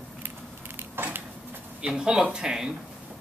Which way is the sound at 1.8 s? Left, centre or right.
Centre.